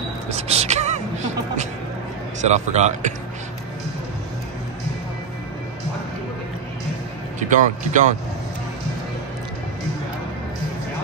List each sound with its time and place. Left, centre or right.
0.3 s music: right
2.4 s speech: right
7.3 s speech: right